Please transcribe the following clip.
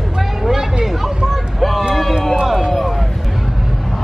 Waiting. Oh my God. Give him one.